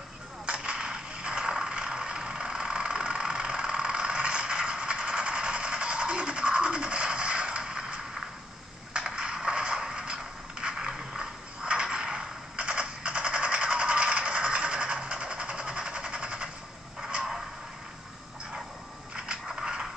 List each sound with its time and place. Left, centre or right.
0.5 s mechanisms: right
8.9 s a sound: right
19.4 s mechanisms: centre